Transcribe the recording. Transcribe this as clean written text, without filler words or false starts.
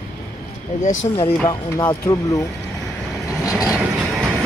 E adesso ne arriva un altro blu.